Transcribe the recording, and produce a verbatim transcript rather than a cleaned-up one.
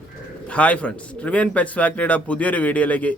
Hi friends, ട്രിവിയൻ pets ഫാക്ടറിയുടെ പുതിയൊരു വീഡിയോയിലേക്ക്.